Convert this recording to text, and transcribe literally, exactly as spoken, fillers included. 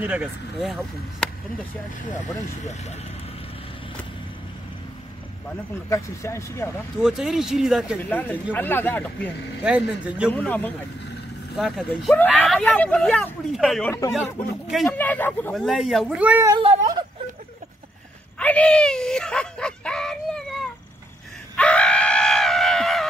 Da gaske. Ka yi haƙuri. Tunda sai an shirya, bari in shirya su ai. Ba nufin ka kace sai an shirya ba. To wace irin shiri za ka yi? Janye. Allah za a tafi yanzu. Gayan nan janye. Nuna min Ali. Za ka gan shi. Ya haƙuri, ya haƙuri. Ya haƙuri kai. Wallahi ya haƙuri, wai Allah na. Ali!